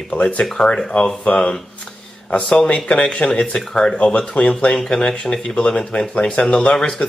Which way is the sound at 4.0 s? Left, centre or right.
Left.